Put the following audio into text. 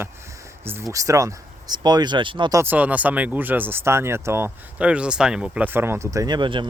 Z dwóch stron spojrzeć. No to, co na samej górze zostanie, to już zostanie, bo platformą tutaj nie będziemy.